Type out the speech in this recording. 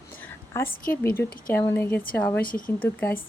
আজকে ভিডিওটি কেমন লেগেছে অবশ্যই কিন্তু গাইস।